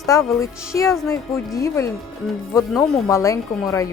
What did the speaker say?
Величезних будівель в одному маленькому районі.